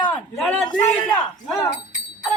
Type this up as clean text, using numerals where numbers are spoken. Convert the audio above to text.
ஏடா, நீ? அட.